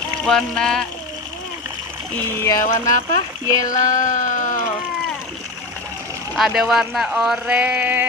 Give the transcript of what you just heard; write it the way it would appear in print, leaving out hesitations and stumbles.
Warna, iya, warna apa? Yellow. Ada warna orange.